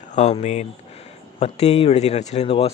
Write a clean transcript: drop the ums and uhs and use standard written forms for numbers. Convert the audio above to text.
ஆமேன். மத்தேயு எழுதிய நற்செய்தி.